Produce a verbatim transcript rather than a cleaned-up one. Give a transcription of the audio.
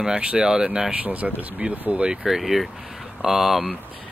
I'm actually out at Nationals at this beautiful lake right here. Um,